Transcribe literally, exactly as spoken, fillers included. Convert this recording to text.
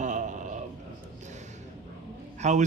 Uh, how is